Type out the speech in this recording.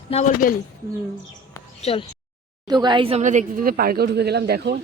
না বল পিয়ালি? চল। তো গাইজ, আমরা দেখতে দেখতে পার্কেও ঢুকে গেলাম, দেখো।